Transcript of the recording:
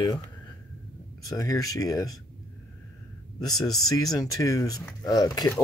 So here she is. This is season 2's